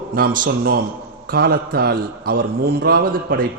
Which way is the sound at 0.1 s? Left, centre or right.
Right.